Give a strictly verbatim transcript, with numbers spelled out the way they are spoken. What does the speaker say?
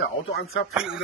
Auto anzapfen.